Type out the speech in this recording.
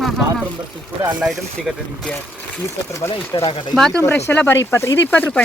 Bathroom brush ಕೂಡ ಎಲ್ಲ item ಸಿಗುತ್ತೆ ನಿಮಗೆ. 20 ರೂಪಾಯಿ ಸ್ಟಾರ್ಟ್ ಆಗುತ್ತೆ. ಬಾತ್ರೂಮ್ ಬ್ರಷ್ ಎಲ್ಲ ಬರೀ 20. ಇದು 20 ರೂಪಾಯಿ.